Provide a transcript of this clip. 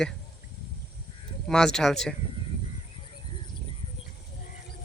মাছ ঢালছে।